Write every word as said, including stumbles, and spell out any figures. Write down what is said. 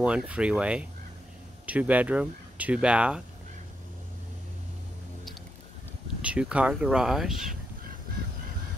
One freeway, two bedroom, two bath, two car garage.